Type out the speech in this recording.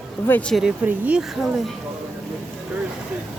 Ввечері приїхали.